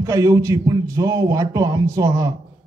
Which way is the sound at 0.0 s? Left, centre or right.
Centre.